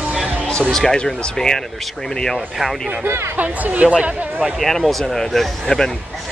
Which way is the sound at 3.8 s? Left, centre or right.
Right.